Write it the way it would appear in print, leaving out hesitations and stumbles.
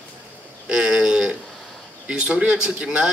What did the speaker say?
Η ιστορία ξεκινάει.